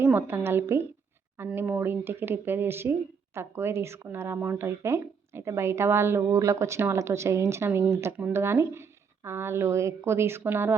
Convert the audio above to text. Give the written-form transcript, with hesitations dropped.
మొత్తం కలిపి అన్ని మూడింటికి రిపేర్ చేసి తక్కువే తీసుకున్నారు అమౌంట్ అయితే. అయితే బయట వాళ్ళు ఊర్లోకి వచ్చిన వాళ్ళతో చేయించినాం ఇంతకుముందు, కానీ వాళ్ళు ఎక్కువ తీసుకున్నారు.